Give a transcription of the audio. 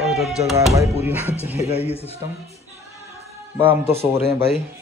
और जगह है भाई, पूरी रात चलेगा ये सिस्टम। भाई हम तो सो रहे हैं भाई।